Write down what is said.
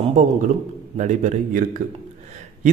சம்பவங்களும் நடைபெற இருக்கு.